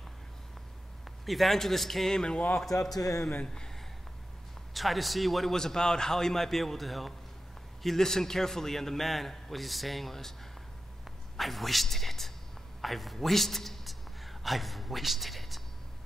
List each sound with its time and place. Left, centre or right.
1.2 s a man's voice: centre
2.1 s speech: left
2.5 s a man's voice: centre
4.7 s a man's voice: centre
5.6 s a man's voice: centre
11.3 s a man's voice: centre